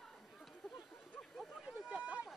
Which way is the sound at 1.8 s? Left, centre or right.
Centre.